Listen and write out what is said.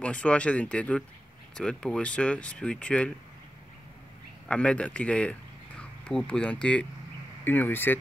Bonsoir chers internautes, c'est votre professeur spirituel Ahmed Akilèyè pour vous présenter une recette.